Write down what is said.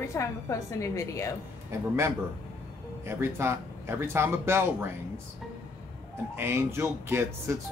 Every time I post a new video. And remember, every time a bell rings, an angel gets its